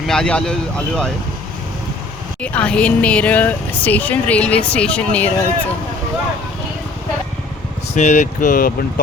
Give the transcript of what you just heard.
मी आधी आलो आहे. हे आहे नेरळ station, railway station नेरळचं. एक आपण.